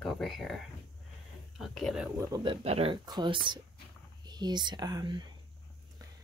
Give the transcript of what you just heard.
Over here. I'll get a little bit better close. He's